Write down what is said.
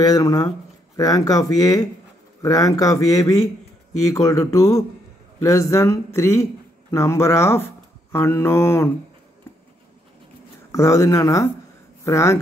எழுதணும்னா rank of A rank of AB equal to 2 less than 3 number of unknown. அதாவது என்னன்னா rank.